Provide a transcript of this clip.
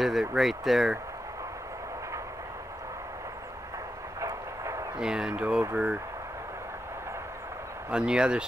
Of it right there, and over on the other